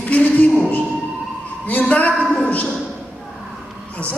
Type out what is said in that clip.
Впереди мужа, не над мужем, а за.